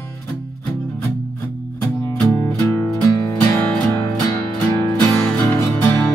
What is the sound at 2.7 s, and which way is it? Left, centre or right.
Music, left.